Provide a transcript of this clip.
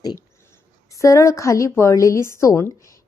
सरळ खाली वळलेली सोंड.